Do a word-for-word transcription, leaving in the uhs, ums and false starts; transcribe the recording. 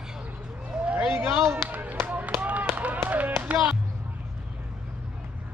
There you go. Good job.